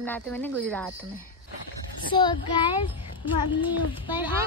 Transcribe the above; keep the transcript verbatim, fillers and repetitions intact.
सोमनाथ मैंने गुजरात में। So guys, mummy ऊपर है।